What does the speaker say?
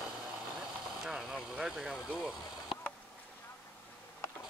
Nou, nou vooruit, dan gaan we door.